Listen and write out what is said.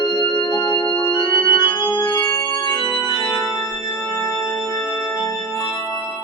(no speech)